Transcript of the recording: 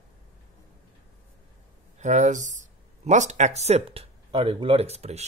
must accept a regular expression.